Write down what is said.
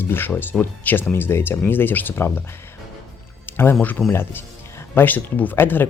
Збільшилась. От чесно, мені здається, що це правда. Але я можу помилятись. Бачите, тут був Едгар.